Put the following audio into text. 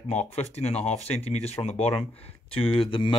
Mark 15.5 centimeters from the bottom to the